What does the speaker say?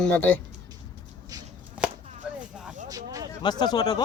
માટે. મસ્ત શોટ હતો.